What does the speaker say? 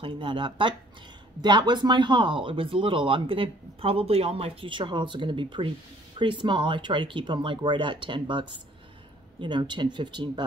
Clean that up. But that was my haul. It was little. I'm going to probably all my future hauls are going to be pretty, pretty small. I try to keep them like right at 10 bucks, you know, 10, 15 bucks.